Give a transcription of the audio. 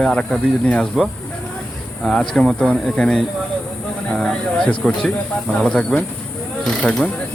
আর একটা ভিডিও নিয়ে আসবো। আজকের মতন এখানেই শেষ করছি। ভালো থাকবেন, সুস্থ থাকবেন।